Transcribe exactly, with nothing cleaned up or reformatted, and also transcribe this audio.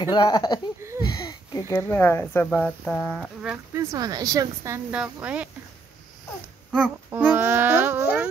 Kagara sa bata. Practice mo na siya stand up eh. Wow.